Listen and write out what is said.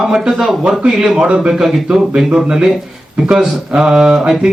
ಮಟ್ಟದ ವರ್ಕ್ ಇಲ್ಲಿ ಮಾಡಿರ್ಬೇಕಾಗಿತ್ತು ಬೆಂಗಳೂರಿನಲ್ಲಿ, because I think.